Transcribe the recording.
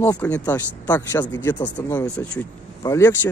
Обстановка не так сейчас где-то становится чуть полегче.